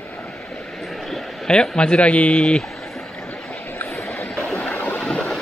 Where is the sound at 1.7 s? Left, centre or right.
Centre.